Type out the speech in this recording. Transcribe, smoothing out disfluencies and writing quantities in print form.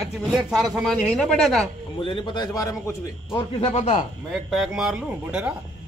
अच्छी मिले, सारा सामान यही ना पड़ा था। मुझे नहीं पता इस बारे में कुछ भी। और किसे पता? मैं एक पैक मार लूं बुढ़ेरा।